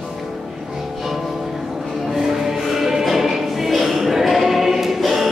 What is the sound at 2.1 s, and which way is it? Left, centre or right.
Music, centre.